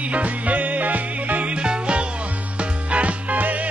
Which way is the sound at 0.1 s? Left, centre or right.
Right.